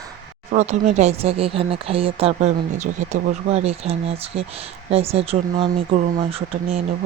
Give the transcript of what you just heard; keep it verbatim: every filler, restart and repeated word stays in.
প্রথমে রাইসাকে এখানে খাইয়ে তারপর আমি নিজে খেতে বসবো। আর এখানে আজকে রাইসার জন্য আমি গরুর মাংসটা নিয়ে নেব।